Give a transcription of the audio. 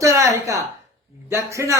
ఉత్తరాహిక దక్షిణ.